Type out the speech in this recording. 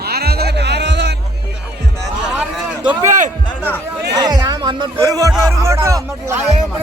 ഒരു ഫോട്ടോ, ഒരു ഫോട്ടോ.